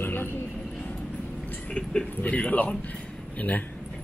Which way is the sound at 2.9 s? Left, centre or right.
Left.